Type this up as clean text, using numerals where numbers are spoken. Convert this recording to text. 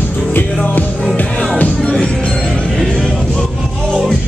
Get on down.